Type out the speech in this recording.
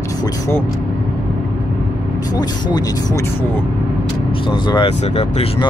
Тьфу-тьфу. Тьфу-тьфу, не тьфу-тьфу. Что называется, как прижмет.